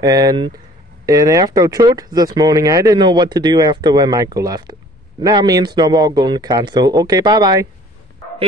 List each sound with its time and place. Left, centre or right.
0.0 s speech: centre